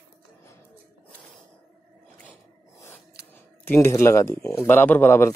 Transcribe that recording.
3 ढेर लगा दिए बराबर बराबर।